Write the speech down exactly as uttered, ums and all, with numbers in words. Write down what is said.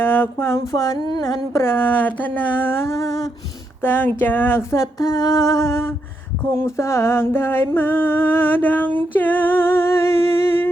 ากความฝันอันปรารถนา ต่างจากศรัทธา คงสร้างได้มาดังใจ